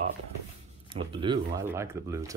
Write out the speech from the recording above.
The blue, I like the blue. It's